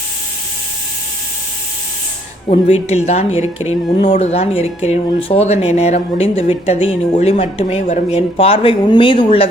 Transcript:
உன் வீட்டில் தான் இருக்கிறேன், உன்னோடு தான் இருக்கிறேன். உன் சோதனை நேரம் முடிந்து விட்டது. இனி ஒளி மட்டுமே வரும். என் பார்வை உன் மீது உள்ளது.